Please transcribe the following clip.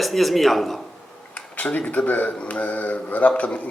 Jest niezmienialna. Czyli gdyby raptem.